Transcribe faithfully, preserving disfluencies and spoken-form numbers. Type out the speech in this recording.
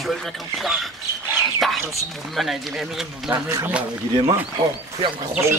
Хабар бигирем, а?